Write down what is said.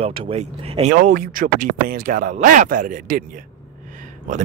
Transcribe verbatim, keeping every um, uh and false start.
Welterweight. And oh, you Triple G fans got a laugh out of that, didn't you? Well, let